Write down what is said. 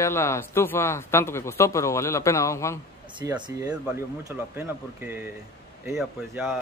Ya la estufa, tanto que costó, pero valió la pena, don Juan. Sí, así es, valió mucho la pena porque ella pues ya.